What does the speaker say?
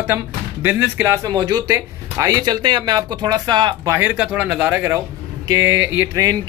हम business class में मौजूद थे। आइए चलते हैं, अब मैं आपको थोड़ा सा बाहर का थोड़ा नज़ारा कराऊँ कि ये ट्रेन।